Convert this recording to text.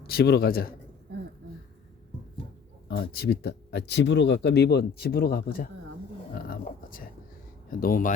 집으로 가자. 응, 응. 아, 집 있다. 아, 집으로 갈까? 리본 집으로 가보자. 응, 아무거나. 아, 아무 너무 많이.